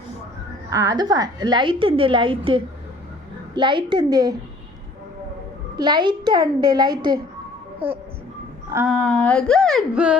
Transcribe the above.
ആ, അത് ലൈറ്റ് എന്തേ? ലൈറ്റ്, ലൈറ്റ് എന്തേ? ലൈറ്റ് ഉണ്ട്, ലൈറ്റ്. ആ, ഗുഡ്.